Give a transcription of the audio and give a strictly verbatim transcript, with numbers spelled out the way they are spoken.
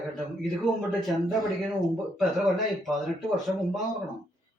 ഇതൊക്കെ മുമ്പിട്ട് ചന്ത പഠിക്കുന്നതിന് മുമ്പ്, ഇപ്പൊ എത്ര കൊല്ലായി, പതിനെട്ട് വർഷം മുമ്പാന്ന് നോക്കണം.